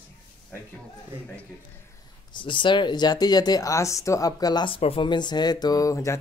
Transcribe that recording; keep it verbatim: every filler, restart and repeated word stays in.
Thank you, thank you. Sir, जाते जाते आज तो आपका लास्ट परफॉर्मेंस है, तो जाते।